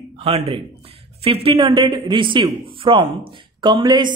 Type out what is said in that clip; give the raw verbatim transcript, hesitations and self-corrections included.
hundred fifteen hundred receive from Kamlesh.